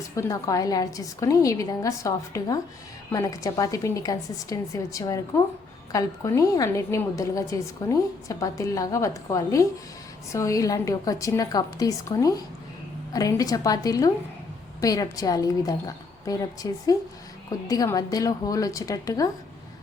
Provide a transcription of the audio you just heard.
Spoon దాకా oil add చేసుకొని ఈ విధంగా సాఫ్ట్గా మనకు చపాతీ పిండి కన్సిస్టెన్సీ వచ్చే వరకు కలుపుకొని అన్నిటినీ ముద్దలుగా చేసుకొని చపాతీల్లాగా వత్తుకోవాలి. సో ఇలాంటి ఒక చిన్న కప్ తీసుకొని రెండు చపాతీలు పేరప్ చేయాలి. ఈ విధంగా పేరప్ చేసి కొద్దిగా మధ్యలో హోల్ వచ్చేటట్టుగా.